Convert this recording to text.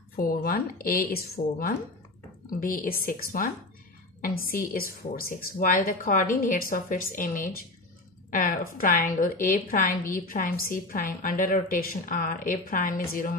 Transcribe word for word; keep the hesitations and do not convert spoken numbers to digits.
four one, A is four one, B is six one, and C is four six, while the coordinates of its image uh, of triangle A prime, B prime, C prime under rotation are A prime is zero.